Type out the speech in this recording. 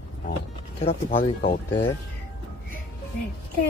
테라피 받으니까 어때? 네.